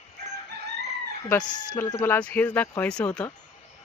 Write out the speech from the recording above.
बस, मला तुम्हाला आज हेच दाखवायचं होतं.